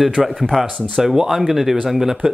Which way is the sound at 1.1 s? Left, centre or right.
Centre.